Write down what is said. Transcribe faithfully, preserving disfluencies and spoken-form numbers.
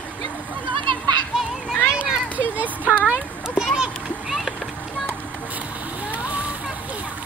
I want to this time. Okay. Hey, no. No messing up.